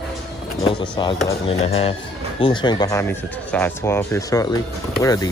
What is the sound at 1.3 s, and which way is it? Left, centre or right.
Speech, left.